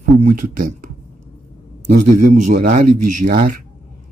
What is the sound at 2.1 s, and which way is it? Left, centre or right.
Speech, right.